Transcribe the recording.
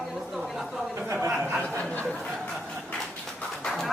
Stop, stop, stop.